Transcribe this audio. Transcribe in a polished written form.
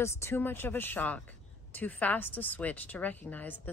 Just too much of a shock, too fast a switch to recognize the